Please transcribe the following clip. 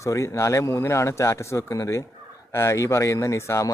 4:03 status വെക്കുന്നത് ഈ പറയുന്ന നിസാം.